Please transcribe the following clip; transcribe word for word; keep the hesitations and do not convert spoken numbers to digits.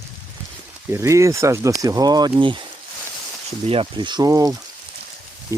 І ріс аж до сьогодні, щоб я прийшов.